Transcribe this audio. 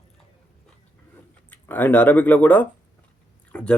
And అరబిక్లో కూడా.